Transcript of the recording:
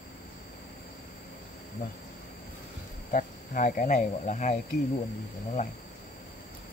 Vâng. Cắt hai cái này gọi là hai cái kỳ luôn đi cho nó lành.